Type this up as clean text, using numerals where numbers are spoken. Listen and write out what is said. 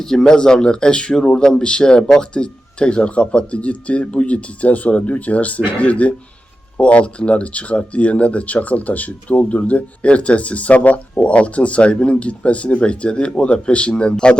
Ki mezarlık eşiyor, oradan bir şeye baktı, tekrar kapattı gitti. Bu gittikten sonra diyor ki hırsız girdi. O altınları çıkarttı, yerine de çakıl taşı doldurdu. Ertesi sabah o altın sahibinin gitmesini bekledi. O da peşinden.